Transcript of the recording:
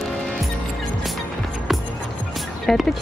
Это